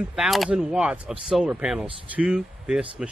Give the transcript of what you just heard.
1,000 watts of solar panels to this machine.